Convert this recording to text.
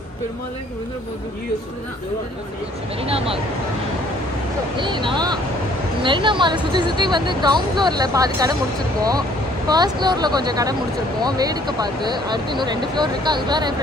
பெருமாளே விழுந்துட போகுது. Marina mall. So நான் மெரினா மாலை சுற்றி சுற்றி வந்து கிரவுண்ட் ஃப்ளோரில் பாதி கடை முடிச்சிருக்கோம், ஃபர்ஸ்ட் ஃப்ளோரில் கொஞ்சம் கடை முடிச்சிருக்கோம். வேடிக்கை பார்த்து அடுத்து இன்னும் 2 ஃப்ளோர் இருக்குது. அதுக்குள்ளார என்.